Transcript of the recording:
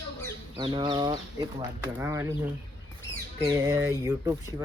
અને એક વાત જણાવવાની છે કે યુટ્યુબ સિવાય.